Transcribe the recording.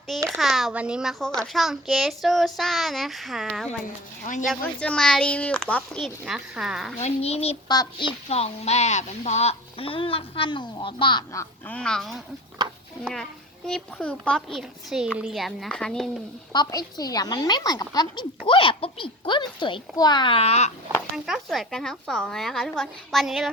ดีค่ะ วันนี้มาพบกับช่องเกซูซ่านะคะ วัน เราก็จะมารีวิว Pop It นะคะ วันนี้มี Pop It สองแบบเป็นเพราะมันราคา100 บาทนะน้อง นี่คือ Pop It สี่เหลี่ยมนะคะนี่ ๆ Pop It สี่เหลี่ยมมันไม่เหมือนกับ Pop It กล้วยอะ Pop It กล้วยมันสวยกว่า มันก็สวยกันทั้งสองเลยนะคะทุกคนวันนี้เรา